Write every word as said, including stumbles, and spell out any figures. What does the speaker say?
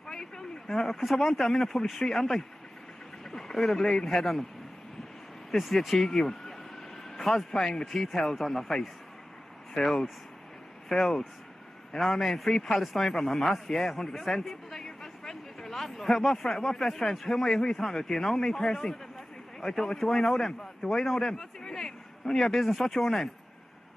Why are you filming us? Because uh, I want to. I'm in a public street, aren't I? Look at the bleeding head on them. This is a cheeky one. Cosplaying with tea towels on their face. Fills. Fills. You know what I mean? Free Palestine from Hamas, yeah, one hundred percent. The people that you're best friends with are landlords. What, friend, what best friends? Who am I? Who are you talking about? Do you know me personally? I do, do I know them? Do I know them? What's your name? None of your business. What's your name?